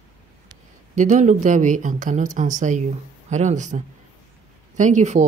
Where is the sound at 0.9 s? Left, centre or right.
Right.